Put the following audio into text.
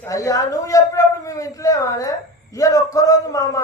అయ్యా నువ్వు ఎప్పుడప్పుడు మేము ఇంట్లో ఇవాళ ఒక్కరోజు మా.